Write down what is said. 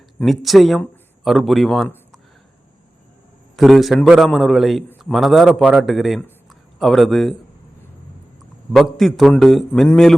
நிச்சயம் அருள் புரிவான். திரு செண்பகராமன் அவர்களை மனதார பாராட்டுகிறேன். அவரது பக்தி தொண்டு மென்மேலும்.